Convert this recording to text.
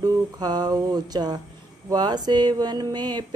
खाओ चा। वा सेवन में।